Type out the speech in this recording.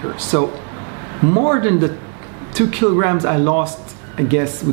So more than the 2 kilograms I lost, I guess, with